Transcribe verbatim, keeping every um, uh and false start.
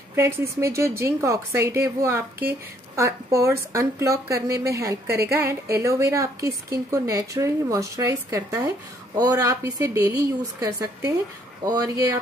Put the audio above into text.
Friends, इसमें जो zinc oxide है वो आपके पोर्स अनक्लॉग करने में हेल्प करेगा and aloe vera आपकी स्किन को नेचुरली मॉइस्चराइज करता है और आप इसे डेली यूज कर सकते हैं और ये।